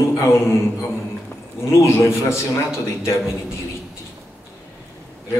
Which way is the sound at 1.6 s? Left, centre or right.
Left.